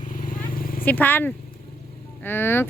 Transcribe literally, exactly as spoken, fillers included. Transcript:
สิบพัน อืม.